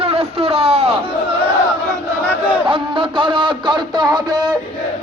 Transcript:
রেস্তোরাঁ বন্ধ করা করতে হবে।